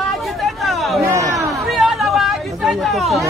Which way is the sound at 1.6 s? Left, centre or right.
Centre.